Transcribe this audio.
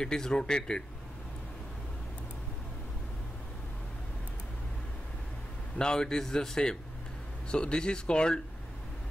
It is rotated. Now it is the same. So this is called